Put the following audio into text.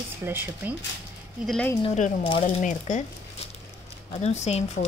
Plus shipping. இதில் இன்னொரு ஒரு மாடலுமே இருக்குது. அதுவும் சேம் 4.